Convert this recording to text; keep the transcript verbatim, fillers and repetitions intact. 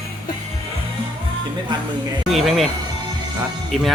กินไม่ทันมึงไง อิ่มยังเนี่ย อิ่มยัง?